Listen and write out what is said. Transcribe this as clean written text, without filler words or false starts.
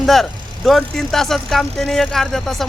सुंदर 2-3 तासाच काम त्याने एक अर्ध्या तासा.